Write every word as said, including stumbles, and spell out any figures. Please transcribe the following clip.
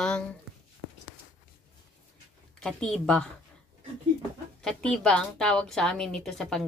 Katiba. Katiba ang tawag sa amin nito sa Pangasinan.